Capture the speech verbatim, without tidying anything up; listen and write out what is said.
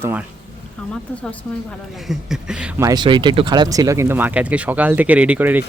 তোমার? আমার তো সবসময় ভালো লাগে। মায়ের শরীরটা একটু খারাপ ছিল, কিন্তু মাকে আজকে সকাল থেকে রেডি করে রেখে।